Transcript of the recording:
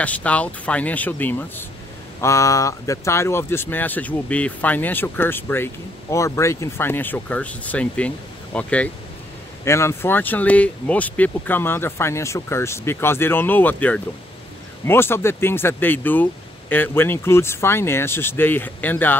Cast out financial demons. The title of this message will be Financial Curse Breaking or Breaking Financial Curse, the same thing, okay? And unfortunately, most people come under financial curses because they don't know what they're doing. Most of the things that they do, when includes finances, they end up